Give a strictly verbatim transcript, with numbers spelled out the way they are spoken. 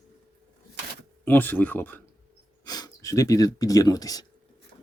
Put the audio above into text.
Ось вихлоп. Сюди під'єднуватись.